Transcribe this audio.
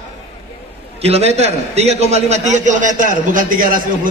Kilometer, 3,53 kilometer, bukan 350.